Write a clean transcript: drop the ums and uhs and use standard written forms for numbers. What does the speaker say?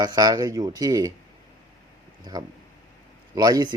ราคาก็อยู่ที่ นะครับ